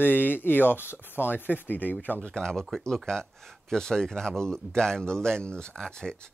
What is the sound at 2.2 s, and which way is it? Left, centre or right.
Speech, centre.